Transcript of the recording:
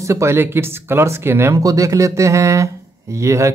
सबसे पहले kids colours के नेम को देख लेते हैं। ये है।